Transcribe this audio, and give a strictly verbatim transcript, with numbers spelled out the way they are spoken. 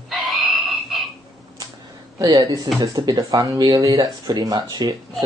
But yeah, this is just a bit of fun really, that's pretty much it.